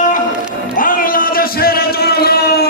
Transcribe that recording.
বাংলাদেশের জনগণ।